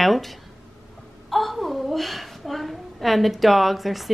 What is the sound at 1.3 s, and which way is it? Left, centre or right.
A woman's voice, centre.